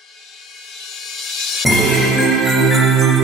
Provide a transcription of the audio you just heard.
(no speech)